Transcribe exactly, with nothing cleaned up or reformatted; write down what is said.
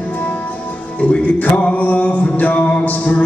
We could call off our dogs for